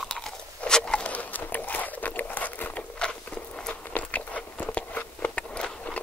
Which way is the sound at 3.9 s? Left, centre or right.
Left.